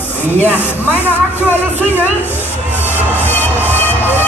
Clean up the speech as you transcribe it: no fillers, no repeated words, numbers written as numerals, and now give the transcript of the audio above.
Ja, meine aktuelle Single.